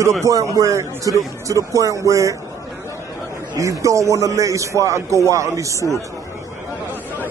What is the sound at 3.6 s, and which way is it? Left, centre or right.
Speech, right.